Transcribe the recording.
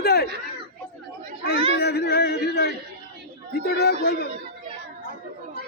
ভিতরে ভিতরে ভিতরে ভিতরে গোল।